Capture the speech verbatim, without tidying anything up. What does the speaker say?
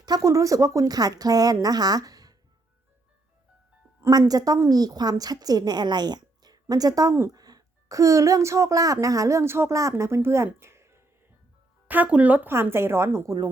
ถ้าคุณรู้สึกว่าคุณขาดแคลนนะคะ มันจะต้องมีความชัดเจนในอะไรอ่ะ มันจะต้อง คือเรื่องโชคลาภนะคะ เรื่องโชคลาภนะเพื่อนๆ ถ้าคุณลดความใจร้อนของคุณลง